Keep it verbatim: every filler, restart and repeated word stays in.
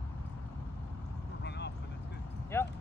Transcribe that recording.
Run off, but that's good. Yep.